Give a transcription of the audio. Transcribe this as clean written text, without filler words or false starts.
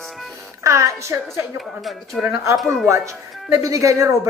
I-share ko sa inyo kung ano ang itsura ng Apple Watch na binigay ni Robert.